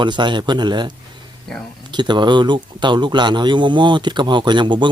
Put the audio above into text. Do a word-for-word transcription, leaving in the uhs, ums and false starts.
อนใส่ให้เพิ่นนั่นแหละ เจ้า คิดแต่ว่าเออลูกเต้าลูกหลานเฮาอยู่ม่อๆติดกับเฮาก็ยังบ่เบิ่ง.